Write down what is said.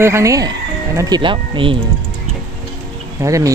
อครั้งนี้อันนั้นผิดแล้วนี่ แล้วจะมี